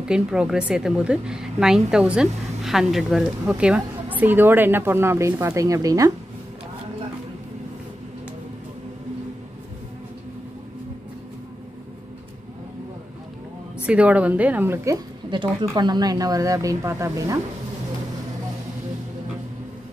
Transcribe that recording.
In progress ஏற்றும் போது 9100 வருது. ஓகேவா? ஸோ இதோட என்ன பண்ணோம் அப்படின்னு பார்த்தீங்க அப்படின்னா, ஸோ இதோட வந்து நம்மளுக்கு இதை டோட்டல் பண்ணோம்னா என்ன வருது அப்படின்னு பார்த்தா அப்படின்னா.